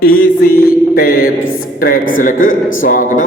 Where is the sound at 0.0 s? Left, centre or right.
Left.